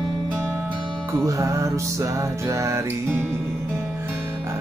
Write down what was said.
Ku harus sadari.